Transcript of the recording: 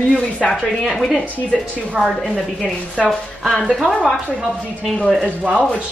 Really saturating it. We didn't tease it too hard in the beginning. So the color will actually help detangle it as well, which